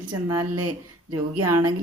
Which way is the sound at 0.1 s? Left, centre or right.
Centre.